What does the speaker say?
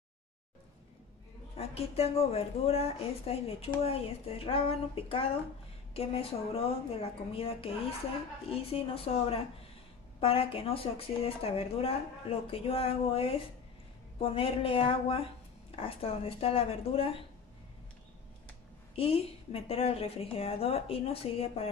Aquí tengo verdura, esta es lechuga y este es rábano picado que me sobró de la comida que hice. Y si no sobra, para que no se oxide esta verdura, lo que yo hago es ponerle agua hasta donde está la verdura y meter al refrigerador y nos sigue para